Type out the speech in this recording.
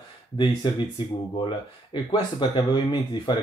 dei servizi Google. E questo perché avevo in mente di fare